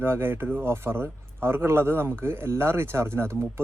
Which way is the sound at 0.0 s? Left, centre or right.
Right.